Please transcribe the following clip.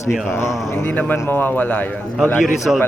Niyo. Hindi naman mawawala yun. How do you resolve?